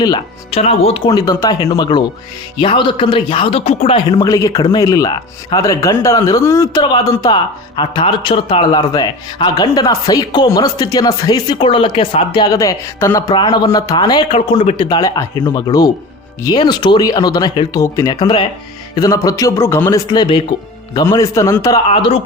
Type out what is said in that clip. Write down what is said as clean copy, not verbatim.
ಇಲ್ಲ. ಚೆನ್ನಾಗಿ ಓದ್ಕೊಂಡಿದ್ದಂಥ ಹೆಣ್ಣುಮಗಳು, ಯಾವುದಕ್ಕಂದ್ರೆ ಯಾವುದಕ್ಕೂ ಕೂಡ ಹೆಣ್ಮಗಳಿಗೆ ಕಡಿಮೆ ಇರಲಿಲ್ಲ. ಆದರೆ ಗಂಡನ ನಿರಂತರವಾದಂಥ ಆ ಟಾರ್ಚರ್ ತಾಳಲಾರದೆ, ಆ ಗಂಡನ ಸೈಕೋ ಮನಸ್ಥಿತಿಯನ್ನು ಸಹಿಸಿಕೊಳ್ಳಲಿಕ್ಕೆ ಸಾಧ್ಯ ಆಗದೆ ತನ್ನ ಪ್ರಾಣವನ್ನು ತಾನೇ ಕಳ್ಕೊಂಡು ಬಿಟ್ಟಿದ್ದಾಳೆ ಆ ಹೆಣ್ಣು ಮಗಳು. ಏನು ಸ್ಟೋರಿ ಅನ್ನೋದನ್ನು ಹೇಳ್ತಾ ಹೋಗ್ತೀನಿ, ಯಾಕಂದ್ರೆ ಇದನ್ನು ಪ್ರತಿಯೊಬ್ಬರು ಗಮನಿಸಲೇಬೇಕು. ಗಮನಿಸಿದ ನಂತರ ಆದರೂ.